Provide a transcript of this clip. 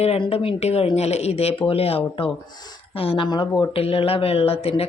2 minute കഴിഞ്ഞാൽ ഇതേപോലെ ആവും കേട്ടോ. നമ്മളെ ബോട്ടിലുള്ള വെള്ളത്തിന്റെ.